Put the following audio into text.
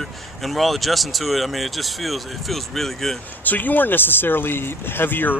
And we're all adjusting to it. I mean, it feels really good. So you weren't necessarily heavier.